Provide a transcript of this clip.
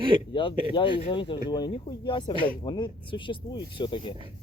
Я і замітив, думаю, ніхуяся, блядь, вони существують все-таки.